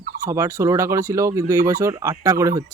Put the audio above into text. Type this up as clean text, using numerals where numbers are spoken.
সবার 16টা করে ছিল, কিন্তু এই বছর 8টা করে হচ্ছে।